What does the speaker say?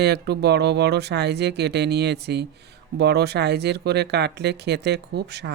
একটু বড় বড় সাইজে কেটে নিয়েছি। বড় সাইজের করে কাটলে খেতে খুব স্বাদ।